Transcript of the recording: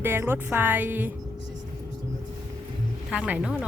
แดงรถไฟ ทางไหนเนาะ?